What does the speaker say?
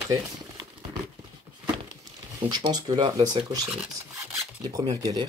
Prêt. Donc je pense que là, la sacoche, ça va être les premières galères.